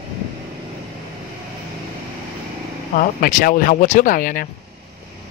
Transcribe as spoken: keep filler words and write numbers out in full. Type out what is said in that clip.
Đó, mặt sau thì không có xước nào nha anh em.